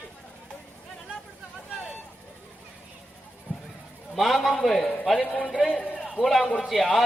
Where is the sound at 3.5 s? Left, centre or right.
Right.